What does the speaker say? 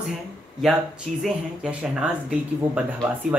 हैं या चीज़ें हैं या शहनाज गिल की वो बदहवासी।